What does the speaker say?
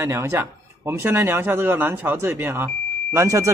来量一下，我们先来量一下这个南桥这边啊，南桥这。